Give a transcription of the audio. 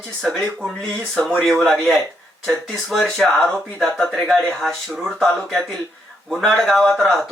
सगळी कुंडलीही समोर येऊ लागली आहेत. 36 वर्ष आरोपी दत्तात्रय गाडे हा शिरूर तालुक्यातील गुनाड गावात राहतो.